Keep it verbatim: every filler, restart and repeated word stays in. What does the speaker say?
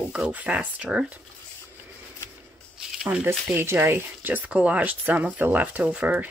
Go faster. On this page, I just collaged some of the leftover.